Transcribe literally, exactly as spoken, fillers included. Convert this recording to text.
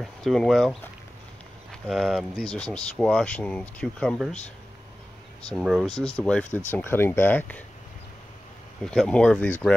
Doing well. Um, these are some squash and cucumbers, some roses. The wife did some cutting back. We've got more of these ground.